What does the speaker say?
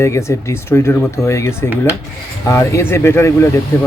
গেছে, ডিস্ট্রয়েডের মতো হয়ে গেছে এগুলা। আর এই যে ব্যাটারিগুলো দেখতে।